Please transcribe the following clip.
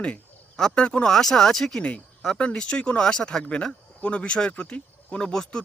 আপনার কোনো আশা আছে কি নেই? আপনার নিশ্চয়ই কোনো আশা থাকবে না কোনো বিষয়ের প্রতি, কোনো বস্তুর।